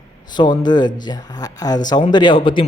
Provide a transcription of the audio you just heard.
So வந்து அது சௌந்தர்யாவை பற்றி.